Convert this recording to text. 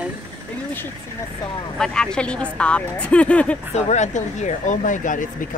Maybe we should sing a song. But actually, we stopped. So we're until here. Oh my God, it's become.